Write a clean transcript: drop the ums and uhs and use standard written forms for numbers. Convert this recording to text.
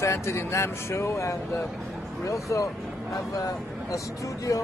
Presented in NAMM show, and we also have a studio.